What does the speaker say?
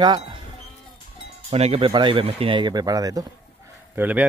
Bueno, hay que preparar ivermectina, hay que preparar de todo. Pero le voy a